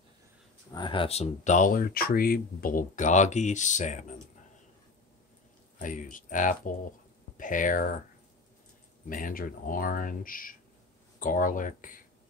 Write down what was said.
I have some Dollar Tree Bulgogi salmon. I used apple, pear, mandarin orange, garlic.